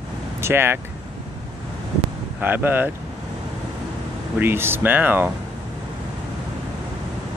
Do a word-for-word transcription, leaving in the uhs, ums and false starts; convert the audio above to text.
Jack. Hi, bud. What do you smell?